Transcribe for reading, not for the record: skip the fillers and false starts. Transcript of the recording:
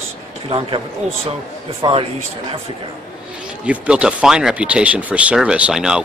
Sri Lanka, but also the Far East and Africa. You've built a fine reputation for service, I know.